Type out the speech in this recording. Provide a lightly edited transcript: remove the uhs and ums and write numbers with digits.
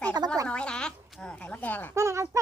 ใส่บักม่วงน้อยนะ เออ ไข่มดแดงน่ะ นั่นๆ เอา